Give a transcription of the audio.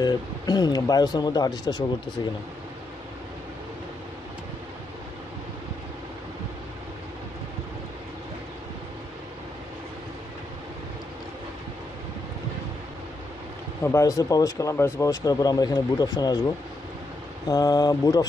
বায়োসের মধ্যে hard ডিস্কটা show করতেছে কিনা। বায়োসে প্রবেশ করলাম। বায়োসে প্রবেশ করার পর আমরা এখানে বুট অপশানে আসবো। বুট অপশন।